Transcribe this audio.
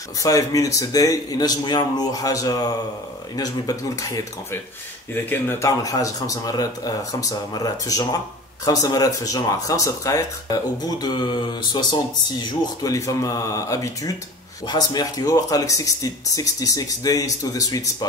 5 minutes a day ينجموا يعملوا حاجة، ينجموا يبدلوا لك حياتك en fait. إذا كان تعمل حاجة خمسة مرات في الجمعة، خمسة مرات في الجمعة، 5 دقائق، au bout de 66 jours تولي فما habitude. وحسب ما يحكي هو قال لك 60 66 days to the sweet spot.